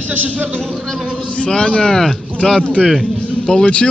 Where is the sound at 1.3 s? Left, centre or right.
Left.